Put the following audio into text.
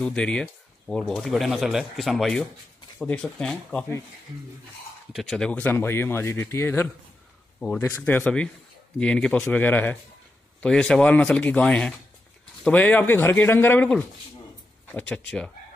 दूध दे रही है और बहुत ही बढ़िया नस्ल है किसान भाइयों। तो देख सकते हैं काफ़ी अच्छा। देखो किसान भाइयों, माँ जी लेटी है इधर और देख सकते हैं सभी, ये इनके पशु वगैरह है। तो ये सवाल नस्ल की गाय हैं। तो भैया ये आपके घर के डंगर है बिल्कुल? अच्छा।